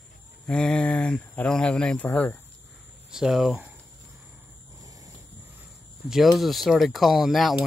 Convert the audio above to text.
And I don't have a name for her. So Joseph started calling that one.